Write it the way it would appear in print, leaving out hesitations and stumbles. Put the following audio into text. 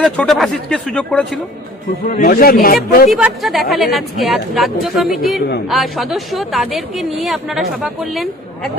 ছোট ফ্যাসিস্টকে সুযোগ করেছিল। এই যে প্রতিবাদটা দেখালেন আজকে রাজ্য কমিটির সদস্য, তাদেরকে নিয়ে আপনারা সভা করলেন। একদম।